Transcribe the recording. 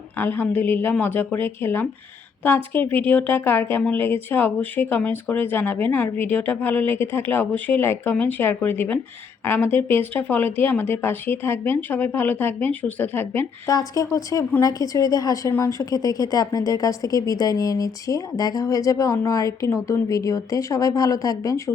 আলহামদুলিল্লাহ মজা করে খেলাম। তো আজকের ভিডিওটা কার কেমন লেগেছে অবশ্যই কমেন্টস করে জানাবেন। আর ভিডিওটা ভালো লেগে থাকলে অবশ্যই like, comment, share করে দিবেন। আর আমাদের পেজটা ফলো দিয়ে আমাদের পাশেই থাকবেন। সবাই ভালো থাকবেন, সুস্থ থাকবেন। তো আজকে হচ্ছে ভুনা খিচুড়ি দিয়ে হাঁসের মাংস খেতে খেতে আপনাদের কাছ থেকে বিদায় নিয়ে নিচ্ছি। দেখা হয়ে যাবে অন্য আরেকটি নতুন ভিডিওতে। সবাই ভালো থাকবেন, সুস্থ।